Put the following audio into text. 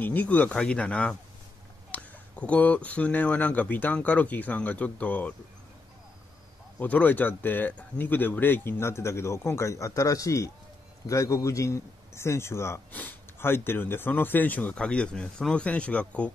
2区が鍵だな。ここ数年はなんかビタンカロキさんがちょっと衰えちゃって2区でブレーキになってたけど、今回新しい外国人選手が入ってるんで、その選手が鍵ですね。その選手が